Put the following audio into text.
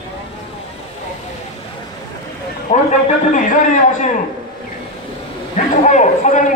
오늘 땡페트도 이 자리에 오신 유튜버 사장님.